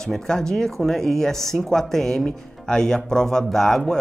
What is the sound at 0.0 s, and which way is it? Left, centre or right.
Speech, centre.